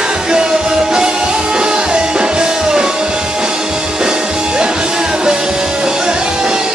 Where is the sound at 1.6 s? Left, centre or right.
Right.